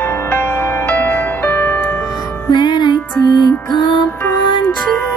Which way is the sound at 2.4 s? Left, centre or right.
Left.